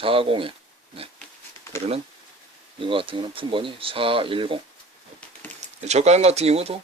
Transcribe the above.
401. 네. 때로는 이거 같은 경우는 품번이 410. 저가형 같은 경우도